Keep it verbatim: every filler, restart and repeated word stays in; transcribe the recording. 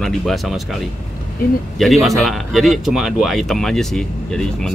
Dibahas sama sekali. Jadi Ini ini masalah, jadi cuma dua item aja sih. Jadi cuma.